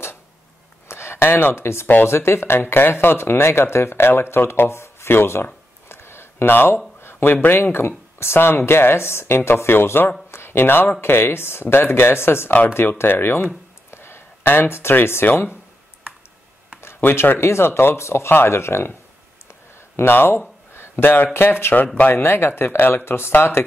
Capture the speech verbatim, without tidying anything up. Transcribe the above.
Anode is positive and cathode negative electrode of fusor. Now we bring some gas into fusor. In our case, that gases are deuterium and tritium, which are isotopes of hydrogen. Now they are captured by negative electrostatic